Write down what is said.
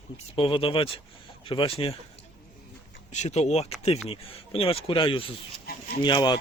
spowodować, że właśnie się to uaktywni, ponieważ kura już miała.